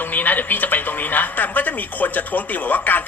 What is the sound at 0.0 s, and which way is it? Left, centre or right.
A woman's voice, left.